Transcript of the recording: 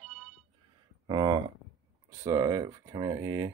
Alright, so if we come out here.